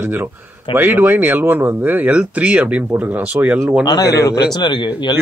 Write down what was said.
தெரிஞ்சிடும். வைட்வைன் L1 வந்து L3 அப்படின்னு போட்டுருக்கான். ஸோ L1 ஆனா இதுல ஒரு பிரச்சனை இருக்கு.